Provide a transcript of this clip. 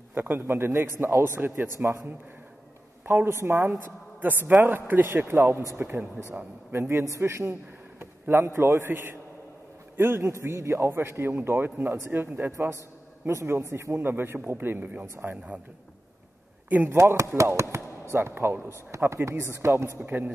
Da könnte man den nächsten Ausritt jetzt machen. Paulus mahnt das wörtliche Glaubensbekenntnis an. Wenn wir inzwischen landläufig irgendwie die Auferstehung deuten als irgendetwas, müssen wir uns nicht wundern, welche Probleme wir uns einhandeln. Im Wortlaut, sagt Paulus, habt ihr dieses Glaubensbekenntnis